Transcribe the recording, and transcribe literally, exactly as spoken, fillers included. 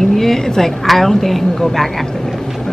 It's like, I don't think I can go back after this.